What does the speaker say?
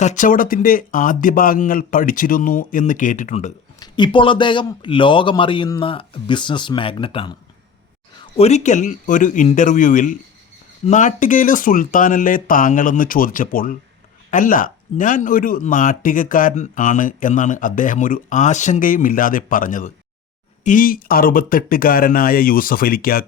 കച്ചവടത്തിന്റെ ആദ്യ ഭാഗങ്ങൾ പഠിച്ചിരുന്നു എന്ന് കേട്ടിട്ടുണ്ട്. ഇപ്പോൾ അദ്ദേഹം ലോകമറിയുന്ന ബിസിനസ് മാഗ്നറ്റാണ്. ഒരിക്കൽ ഒരു ഇന്റർവ്യൂവിൽ നാട്ടികയിലെ സുൽത്താനല്ലേ താങ്കളെന്ന് ചോദിച്ചപ്പോൾ, അല്ല, ഞാൻ ഒരു നാട്ടികക്കാരൻ ആണ് എന്നാണ് അദ്ദേഹം ഒരു ആശങ്കയുമില്ലാതെ പറഞ്ഞത്. ഈ 68-കാരനായ യൂസഫ് അലിക്ക.